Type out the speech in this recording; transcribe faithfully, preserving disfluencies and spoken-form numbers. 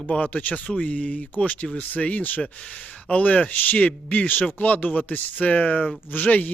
Багато часу і коштів, і все інше. Але ще більше вкладуватись, це вже є.